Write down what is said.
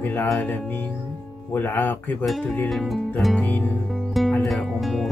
العالمين، والعاقبة للمتقين على أمور.